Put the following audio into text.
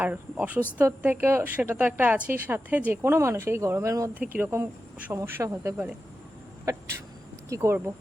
আর অসুস্থ থেকে সেটা তো একটা আছেই, সাথে যে কোনো মানুষ এই গরমের মধ্যে কীরকম সমস্যা হতে পারে। বাট কী করব।